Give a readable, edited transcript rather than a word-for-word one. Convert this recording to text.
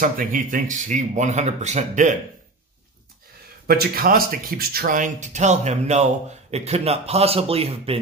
Something he thinks he 100% did. But Jocasta keeps trying to tell him, no, it could not possibly have been.